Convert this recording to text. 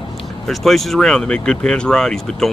There's places around that make good panzerottis, but don't